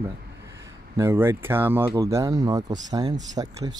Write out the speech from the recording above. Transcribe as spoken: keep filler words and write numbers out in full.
But no red car, Michael Dunn, Michael Sands, Sutcliffe.